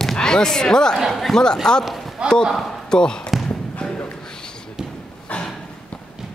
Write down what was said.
ナイス。まだまだ、あっとっと。